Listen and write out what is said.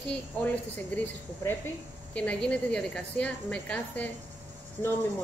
Έχει όλες τις εγκρίσεις που πρέπει και να γίνεται διαδικασία με κάθε νόμιμο.